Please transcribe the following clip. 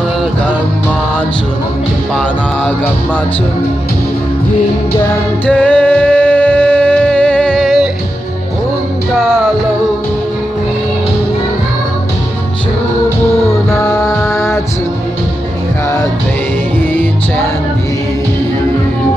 Gamachun, kipana gamachun, hin genthei um talou. Chu muna chun khatvei chen diu.